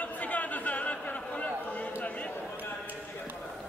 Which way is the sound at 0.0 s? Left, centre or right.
Left.